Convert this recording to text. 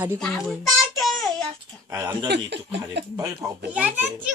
가리고 먹어요. 남자들 이렇게. 아, 남자들 입도 가리고 빨리 밥 먹어야 돼.